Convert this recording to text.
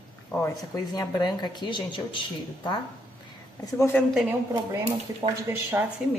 Ó, essa coisinha branca aqui, gente, eu tiro, tá? Mas se você não tem nenhum problema, você pode deixar assim mesmo.